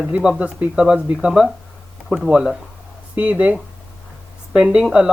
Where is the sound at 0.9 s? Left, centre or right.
Centre.